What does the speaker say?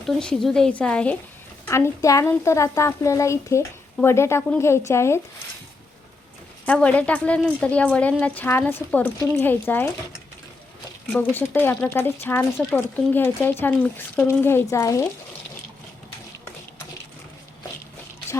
शिजू द्यायचं आहे आणि त्यानंतर आता आपल्याला इथे वड्या टाकून घ्यायच्या आहेत. ह्या वड्या टाकल्यानंतर या वड्यांना छान असं परतून घ्यायचं आहे. बघू शकता या प्रकारे छान असं परतून घ्यायचं आहे, छान मिक्स करून घ्यायचं आहे.